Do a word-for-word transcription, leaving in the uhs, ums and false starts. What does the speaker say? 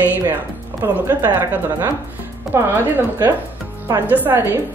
നെയ്യ് വേണം. അപ്പോൾ നമുക്ക് തയ്യാറാക്കാൻ തുടങ്ങാം. അപ്പോൾ ആദ്യം നമുക്ക് പഞ്ചസാരയും